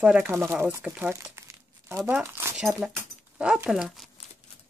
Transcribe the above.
Vor der Kamera ausgepackt. Aber ich habe... Hoppala.